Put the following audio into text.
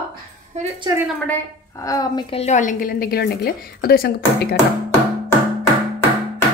ഒരു ചെറിയ നമ്മുടെ അമ്മിക്കല്ലോ അല്ലെങ്കിൽ എന്തെങ്കിലും ഉണ്ടെങ്കിൽ അത് വെച്ച് നമുക്ക് പൊട്ടിക്കാം കേട്ടോ.